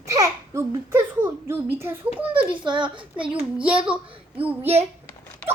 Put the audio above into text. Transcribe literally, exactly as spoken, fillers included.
요 밑에 소, 요 밑에 소금들이 있어요. 근데 요 위에도 요 위에.